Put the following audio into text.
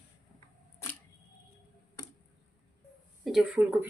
এই যে ফুলকপি।